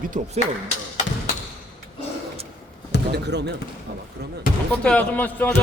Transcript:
밑을 없애거든요. 근데 그러면 봐봐, 그러면 커터야, 좀만 집중하자.